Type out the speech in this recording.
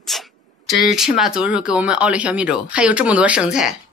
这是陈爸走的时候给我们熬的小米粥，还有这么多剩菜。